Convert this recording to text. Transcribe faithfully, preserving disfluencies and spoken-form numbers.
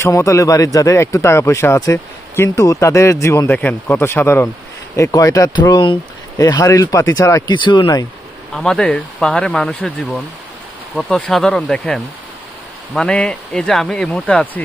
সমতলে বাড়ির যাদের একটু টাকা পয়সা আছে, কিন্তু তাদের জীবন দেখেন কত সাধারণ। এই কয়টা থ্রুং, এই হারিল পাতি ছাড়া কিছু নাই। আমাদের পাহাড়ে মানুষের জীবন কত সাধারণ দেখেন। মানে এই যে আমি এই মুহূর্তে আছি।